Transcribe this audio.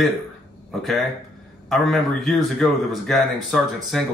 Bitter, okay? I remember years ago there was a guy named Sergeant Single.